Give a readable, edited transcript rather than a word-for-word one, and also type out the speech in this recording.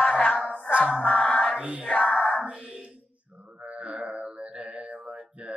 Samādiyāmi. Surāmerayamajjapamādaṭṭhānā